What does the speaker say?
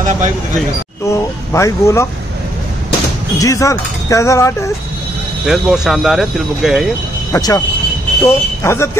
जी तो भाई गोला जी सर, कैसा रहा टेस्ट? टेस्ट बहुत शानदार है, तिलबुग्गे है ये। अच्छा, तो हजरत।